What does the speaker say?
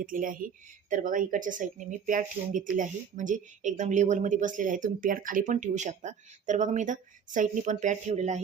घेतलेले आहे. तर बघा, इकडच्या साईडने मी पॅड ठेवून घेतलेले आहे, म्हणजे एकदम लेवलमध्ये बसलेले आहे. तुम्ही पॅड खाली पण ठेवू शकता. तर बघा, मी इथं साईडने पण पॅड ठेवलेला आहे.